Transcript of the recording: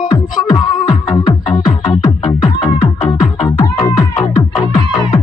(no speech)